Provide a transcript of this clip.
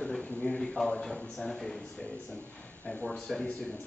For the community college up in Santa Fe these days, and I have work study students.